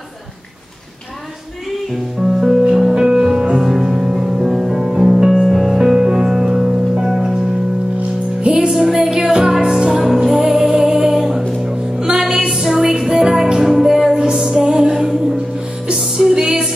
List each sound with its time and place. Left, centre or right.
2.4 s music: centre
5.8 s music: centre
8.5 s music: centre
12.4 s a sound: centre
13.1 s music: centre